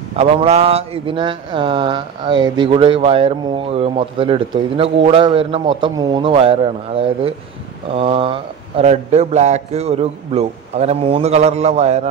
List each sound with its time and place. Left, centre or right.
0.1 s mantra: right